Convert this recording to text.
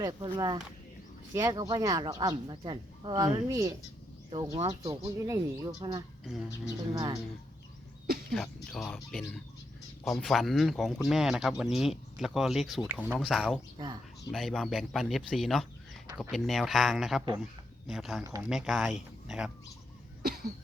เลยเพิ่นว่า เสียก็บ่ยากดอกอ่ำว่าซั่นเพราะว่ามันมีตัวหัวโศกมันอยู่ในนี่อยู่พะนะ อืม เพิ่นว่า ครับก็เป็นความฝันของคุณแม่นะครับ วันนี้แล้วก็เลขสูตรของน้องสาว จ้า ได้มาแบ่งปัน FC เนาะก็เป็นแนวทางนะครับผมแนวทางของแม่กายนะครับ